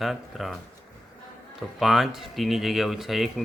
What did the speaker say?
3. તો 5, ટીની જગ્યાએ ઓછા 1.